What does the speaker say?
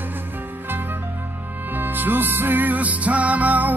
You'll see this time I